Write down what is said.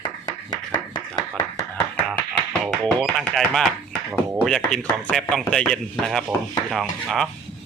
นี่ครับสาวก่อน โอ้โหตั้งใจมากโอ้โหอยากกินของแซ่บต้องใจเย็นนะครับผมพี่น้องเอา